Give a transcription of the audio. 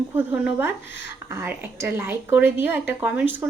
ধন্যবাদ। আর একটা লাইক করে দিও, একটা কমেন্টস করে।